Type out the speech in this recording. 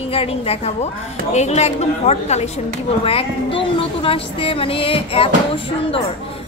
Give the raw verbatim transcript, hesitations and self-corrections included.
Fingering দেখাবো। এগুলো একদম হট কালেকশন, কি বলবো, একদম নতুন আসছে, মানে এত সুন্দর।